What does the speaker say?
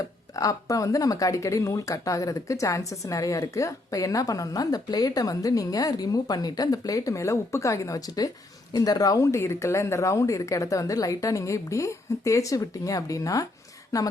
அப்போ வந்து நமக்கு அடிக்கடி நூல் கட் ஆகிறதுக்கு சான்சஸ் நிறையா இருக்குது. இப்போ என்ன பண்ணணும்னா, இந்த பிளேட்டை வந்து நீங்கள் ரிமூவ் பண்ணிவிட்டு அந்த பிளேட்டு மேலே உப்பு காகிதம் வச்சுட்டு இந்த ரவுண்டு இருக்குல்ல, இந்த ரவுண்டு இருக்க இடத்த வந்து லைட்டாக நீங்கள் இப்படி தேய்ச்சி விட்டீங்க அப்படின்னா நமக்கு.